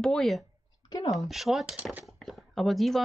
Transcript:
Boje. Genau. Schrott. Aber die war.